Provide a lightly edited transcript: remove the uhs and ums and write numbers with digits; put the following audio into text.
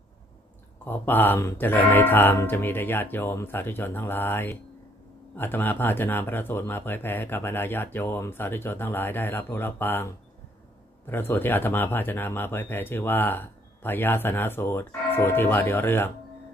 ขอความเจริญในธรรมจะมีแด่ญาติโยมสาธุชนทั้งหลาย อาตมาภาพจะนำพระสูตรมาเผยแผ่ให้กับบรรดาญาติโยมสาธุชนทั้งหลายได้รับรู้รับฟัง พระสูตรที่อาตมาภาพจะนำมาเผยแผ่ชื่อว่าพยาสนาสูตร สูตรที่ว่าเดียวเรื่อง